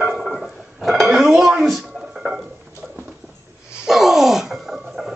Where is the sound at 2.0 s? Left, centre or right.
Centre.